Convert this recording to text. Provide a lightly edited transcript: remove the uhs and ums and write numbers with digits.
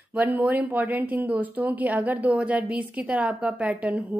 One more important thing दोस्तों कि अगर 2020 की तरह आपका पैटर्न।